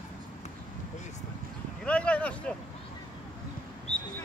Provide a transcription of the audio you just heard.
Играй, играй, наш, все.